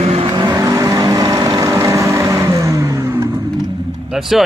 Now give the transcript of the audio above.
Да все,